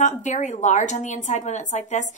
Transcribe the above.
Not very large on the inside when it's like this.